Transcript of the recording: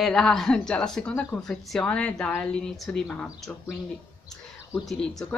È già la seconda confezione dall'inizio di maggio, quindi utilizzo.